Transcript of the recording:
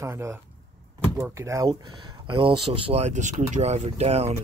Kind of work it out. I also slide the screwdriver down.